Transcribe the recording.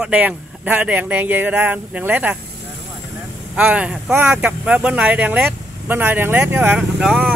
Đèn gì đây anh? Đèn led à? Có cặp bên này đèn led, bên này đèn led các bạn. Đó.